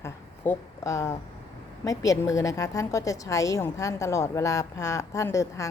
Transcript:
ค่ะพก ไม่เปลี่ยนมือนะคะ ท่านก็จะใช้ของท่านตลอดเวลาพาท่านเดินทาง